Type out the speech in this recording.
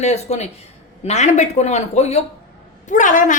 వేసుకొని నానబెట్టుకున్నాం అనుకో, ఎప్పుడు అలా.